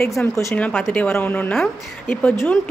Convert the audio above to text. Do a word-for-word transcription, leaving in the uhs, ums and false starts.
Exam கொஷின்லாம் பார்த்துட்டே வரோம் ஒன்று ஒன்றா. இப்போ ஜூன்.